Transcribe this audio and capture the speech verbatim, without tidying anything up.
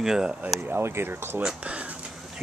A, a alligator clip.